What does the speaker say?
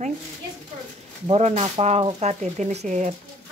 Yes, of course. Μπορώ να φάω κάτι, δίνεις.